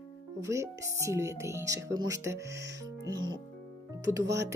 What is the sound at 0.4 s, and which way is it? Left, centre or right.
Speech, centre.